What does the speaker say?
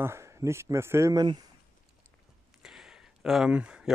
Nicht mehr filmen. Ja.